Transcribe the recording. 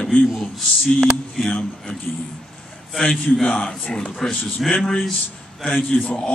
We will see him again. Thank you, God, for the precious memories. Thank you for all.